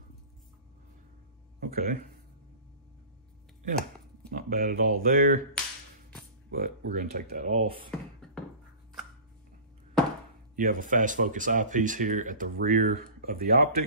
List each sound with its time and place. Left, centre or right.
1.6 s speech: right
4.3 s speech: right
6.5 s speech: right
10.5 s speech: right